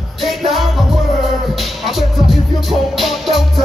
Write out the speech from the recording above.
It not gonna work. I better if you come back down to.